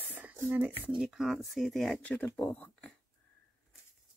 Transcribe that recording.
And then it's, you can't see the edge of the book.